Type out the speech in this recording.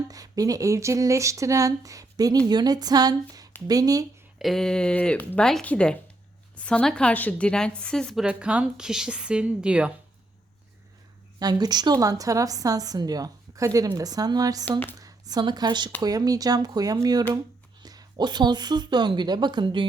Beni evcilleştiren, beni yöneten, beni belki de sana karşı dirençsiz bırakan kişisin diyor. Yani güçlü olan taraf sensin diyor. Kaderimde sen varsın. Sana karşı koyamayacağım, koyamıyorum. O sonsuz döngüde bakın.